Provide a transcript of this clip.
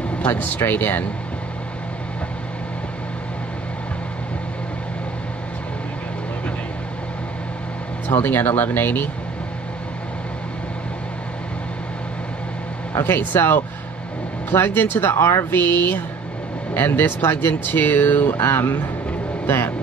Plugged straight in. It's holding at 1180. Okay, so plugged into the RV and this plugged into the